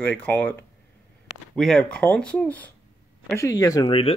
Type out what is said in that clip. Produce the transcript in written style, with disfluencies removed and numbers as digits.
They call it. We have consoles. Actually, you guys can read it.